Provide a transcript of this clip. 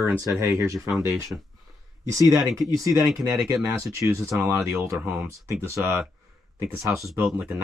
And said, "Hey, here's your foundation." You see that in Connecticut, Massachusetts, on a lot of the older homes. I think this house was built in like the